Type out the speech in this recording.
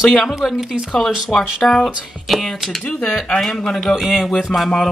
So yeah, I'm gonna go ahead and get these colors swatched out. And to do that, I am gonna go in with my Model